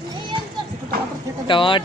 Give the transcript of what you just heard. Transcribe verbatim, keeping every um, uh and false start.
टमाटर।